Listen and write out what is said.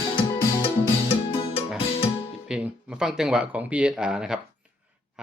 อ่ะปิดเพลงมาฟังจังหวะของ PSR นะครับ